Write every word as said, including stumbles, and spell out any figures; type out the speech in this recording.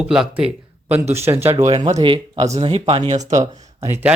लागते, पण दुष्यंतच्या डोळ्यांमध्ये अजूनही पाणी असतं आणि त्या.